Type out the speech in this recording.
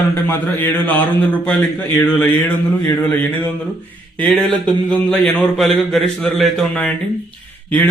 ఉంటే మాత్రం 7,600 రూపాయలు, ఇంకా 7,700, 7,800, 7,980 రూపాయలుగా గరిష్ట ధరలు అయితే ఉన్నాయండి.